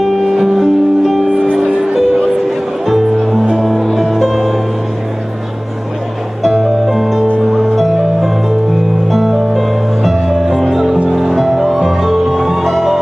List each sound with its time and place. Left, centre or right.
0.0 s music: centre
1.6 s music: centre
2.0 s music: centre
6.4 s music: centre